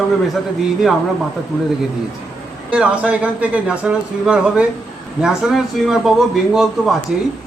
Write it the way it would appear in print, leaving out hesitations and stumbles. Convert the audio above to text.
সঙ্গে মেশাতে দিইনি, আমরা মাথা তুলে রেখে দিয়েছি। এর আশা এখান থেকে ন্যাশনাল সুইমার হবে, ন্যাশনাল সুইমার পাবো, বেঙ্গল তো আছেই।